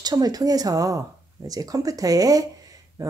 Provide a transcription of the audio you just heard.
추첨을 통해서 이제 컴퓨터에